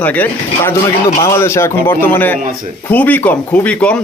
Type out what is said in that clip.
থাকে, তার জন্য কিন্তু বাংলাদেশে এখন বর্তমানে কম আছে। খুবই কম, খুবই কম।